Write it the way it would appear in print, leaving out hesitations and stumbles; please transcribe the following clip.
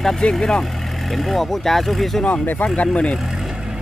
ดำซิ่งพี่น้อง เป็นผู้เว้าผู้จาสู่พี่สู่น้องได้ฟังกันมื้อนี้